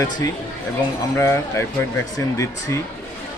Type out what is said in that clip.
এবং আমরা typhoid vaccine দিচ্ছি।